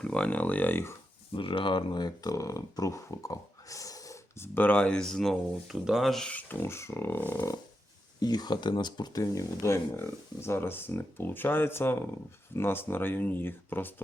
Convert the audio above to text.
Клювання, але я їх дуже гарно як то профукав. Збираюсь знову туди ж, тому що їхати на спортивні водойми зараз не виходить. У нас на районі їх просто.